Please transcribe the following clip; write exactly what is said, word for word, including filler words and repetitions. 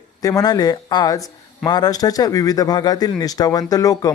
ते म्हणाले, आज महाराष्ट्राच्या विविध भागातील निष्ठावंत लोक.